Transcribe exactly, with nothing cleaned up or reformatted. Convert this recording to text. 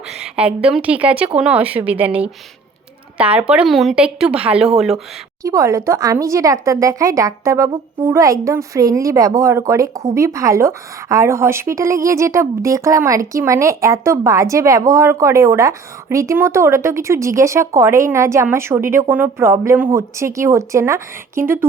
একদম ঠিক আছে, কোনো অসুবিধা নেই। তারপরে মনটা একটু ভালো হলো। কি বলো তো, আমি যে ডাক্তার দেখাই, ডাক্তারবাবু পুরো একদম ফ্রেন্ডলি ব্যবহার করে, খুবই ভালো। আর হসপিটালে গিয়ে যেটা দেখলাম আর কি, মানে এত বাজে ব্যবহার করে ওরা রীতিমতো। ওরা তো কিছু জিজ্ঞাসা করেই না যে আমার শরীরে কোনো প্রবলেম হচ্ছে কি হচ্ছে না, কিন্তু।